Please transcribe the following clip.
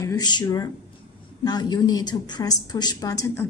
Are you sure? Now you need to press push button.